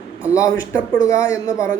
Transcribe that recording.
അള്ളാഹു ഇഷ്ടപ്പെടുക എന്ന് പറഞ്ഞ.